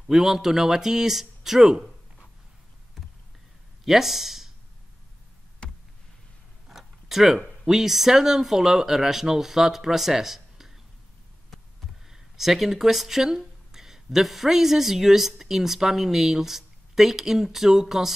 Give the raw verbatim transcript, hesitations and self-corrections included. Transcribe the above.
We want to know what is true. Yes? True. We seldom follow a rational thought process. Second question. The phrases used in spam emails take into consideration.